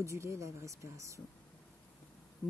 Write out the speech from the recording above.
Moduler la respiration.